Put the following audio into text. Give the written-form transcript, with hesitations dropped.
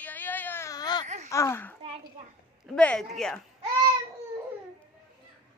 बैठ गया।